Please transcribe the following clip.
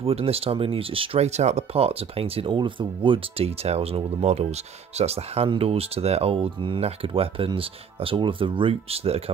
Wood, and this time we're going to use it straight out the pot to paint in all of the wood details and all the models. So that's the handles to their old knackered weapons, that's all of the roots that are coming.